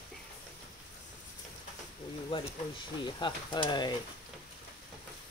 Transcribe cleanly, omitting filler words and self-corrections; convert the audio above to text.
お湯割りおいしい。はい。